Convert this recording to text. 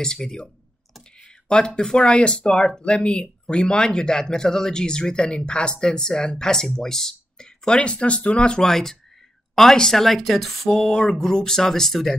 This video. But before I start, let me remind you that methodology is written in past tense and passive voice. For instance, do not write, I selected 4 groups of students.